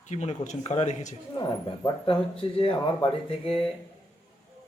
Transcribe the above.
কি মনে করছেন, কারা রেখেছে? না, ব্যাপারটা হচ্ছে যে আমার বাড়ি থেকে।